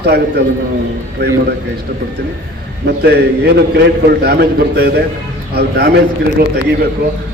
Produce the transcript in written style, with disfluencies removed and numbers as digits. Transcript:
ಆಗುತ್ತೆ, ಅದನ್ನು ಟ್ರೈ ಮಾಡೋಕ್ಕೆ ಇಷ್ಟಪಡ್ತೀನಿ. ಮತ್ತು ಏನು ಕ್ರೇಟ್ಗಳು ಡ್ಯಾಮೇಜ್ ಬರ್ತಾ ಇದೆ, ಆ ಡ್ಯಾಮೇಜ್ ಕ್ರೇಟ್ಗಳು ತೆಗಿಬೇಕು.